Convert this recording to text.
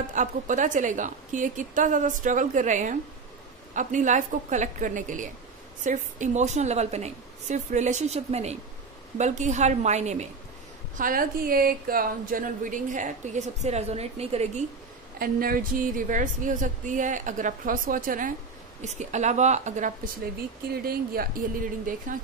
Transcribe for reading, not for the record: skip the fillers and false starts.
आपको पता चलेगा कि ये कितना ज़्यादा स्ट्रगल कर रहे हैं अपनी लाइफ को कलेक्ट करने के लिए, सिर्फ इमोशनल लेवल पे नहीं, सिर्फ रिलेशनशिप में नहीं, बल्कि हर मायने में। हालांकि ये एक जनरल रीडिंग है तो ये सबसे रेजोनेट नहीं करेगी, एनर्जी रिवर्स भी हो सकती है अगर आप क्रॉस वॉचर हैं। इसके अलावा अगर आप पिछले वीक की रीडिंग या ईयरली रीडिंग देखना।